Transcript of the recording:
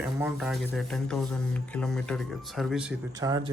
Amount ಆಗಿದೆ 10,000 ಕಿಲೋಮೀಟರ್ಗೆ service ಇದು ಚಾರ್ಜ್.